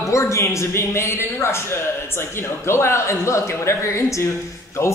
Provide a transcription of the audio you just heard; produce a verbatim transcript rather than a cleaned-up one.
Board games are being made in Russia. It's like, you know, go out and look at whatever you're into. Go.